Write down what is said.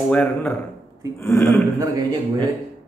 Werner. Baru denger kayaknya gue.